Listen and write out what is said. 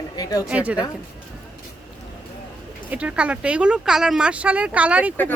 এটা হচ্ছে এই যে দেখেন এটার কালারটা, এগুলো কালার মার্শালের কালারই খুব।